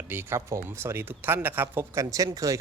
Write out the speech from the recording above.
สดีครับผม สวัสดีทุกท่านนะครับ พบกันเช่นเคย